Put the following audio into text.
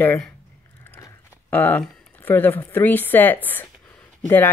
For the 3 sets that I